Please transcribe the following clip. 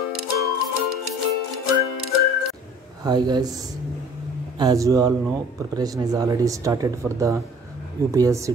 Hi guys, as you all know, preparation is already started for the UPSC.